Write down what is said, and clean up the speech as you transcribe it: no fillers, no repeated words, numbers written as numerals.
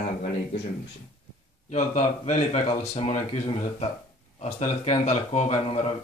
Tähän väliin kysymyksiä. Joo, Veli-Pekalle semmoinen kysymys, että astelet kentälle KV numero.